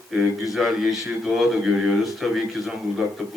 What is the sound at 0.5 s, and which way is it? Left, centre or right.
Speech, centre.